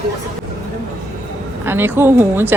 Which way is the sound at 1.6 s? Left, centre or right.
Centre.